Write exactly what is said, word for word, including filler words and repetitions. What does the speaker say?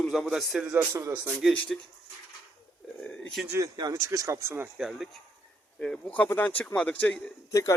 Zaman burada sterilizasyon odasından geçtik. E, İkinci yani çıkış kapısına geldik. E, bu kapıdan çıkmadıkça tekrar.